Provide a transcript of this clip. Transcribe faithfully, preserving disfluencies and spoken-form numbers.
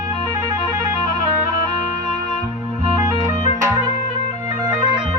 (no speech)